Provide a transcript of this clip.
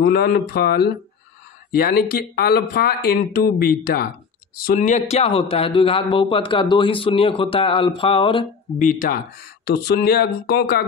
गुणनफल यानी कि alpha into beta. शून्यक क्या होता है? द्विघात बहुपद का दो ही शून्यक होता है, अल्फा और बीटा। तो शून्यकों का।